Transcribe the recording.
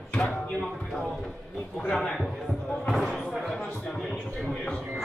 Tak? Nie mam tego ogranego. Po prostu rzuca się na sztywno i nie przejmujesz się.